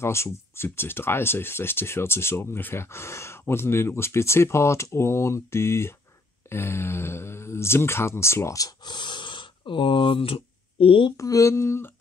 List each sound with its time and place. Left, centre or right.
0.0 s speech: left
8.8 s speech: left
11.1 s speech: left